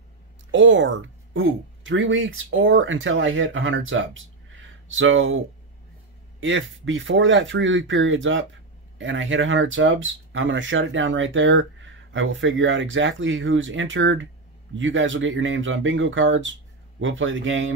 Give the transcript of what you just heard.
Or, 3 weeks or until I hit 100 subs. So if before that 3-week period's up and I hit 100 subs, I'm going to shut it down right there. I will figure out exactly who's entered. You guys will get your names on bingo cards. We'll play the game.